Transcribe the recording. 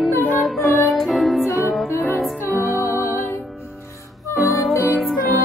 That brightens up the sky. All things